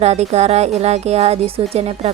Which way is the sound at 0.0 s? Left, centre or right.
Centre.